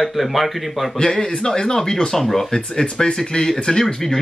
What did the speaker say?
Like marketing purpose. Yeah, it's not a video song, bro. It's basically, it's a lyrics video.